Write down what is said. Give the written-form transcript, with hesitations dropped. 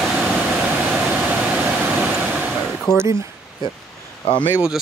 Am I recording? Yep. Mabel just